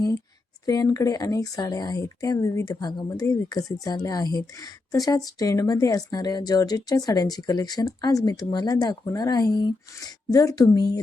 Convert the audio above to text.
स्त्रियांकडे अनेक साड्या आहेत, त्या विविध भागामध्ये विकसित झाल्या आहेत. तशाच ट्रेंडमध्ये असणाऱ्या जॉर्जेटच्या साड्यांचे कलेक्शन आज मी तुम्हाला दाखवणार आहे. जर तुम्ही